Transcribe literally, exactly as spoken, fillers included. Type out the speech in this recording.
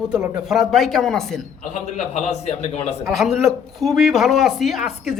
কবুতর লফটে। ফরহাদ ভাই, কেমন আছেন? আলহামদুলিল্লাহ ভালো আছি, আপনি কেমন আছেন? আলহামদুলিল্লাহ খুবই ভালো আছি। আজকে।